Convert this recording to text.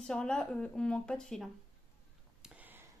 Là, on manque pas de fil. Hein.